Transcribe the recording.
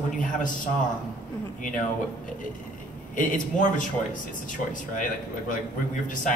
When you have a song, you know, it's more of a choice. It's a choice, right? Like we've decided.